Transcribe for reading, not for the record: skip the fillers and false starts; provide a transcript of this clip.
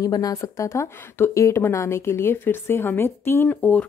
बना सकता था, तो 8 बनाने के लिए फिर से हमें 3 और।